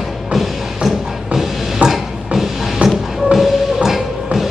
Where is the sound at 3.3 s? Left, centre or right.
Centre.